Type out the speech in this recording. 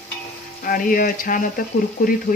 आणि छान आता कुरकुरीत होईल.